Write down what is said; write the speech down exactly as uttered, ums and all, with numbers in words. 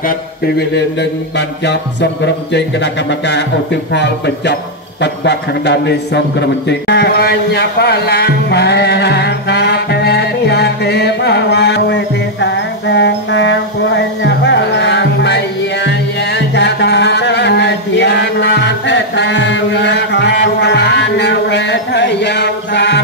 កាត់ពីវេលានឹងបានចប់ សូមក្រុមជ័យគណៈកម្មការឧទ្ទិសផលបញ្ចប់បទបាក់ខាងដើមនេះ សូមក្រុមជ័យ បញ្ញបលាំងមហង្កាបេនិយទេភវវេតិតាងតនាងបញ្ញបលាំងមយាយចតានជានាតតាវិខវានវេทยังសា។